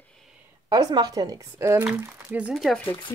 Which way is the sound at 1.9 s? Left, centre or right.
Centre.